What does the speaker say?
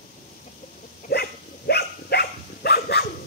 (no speech)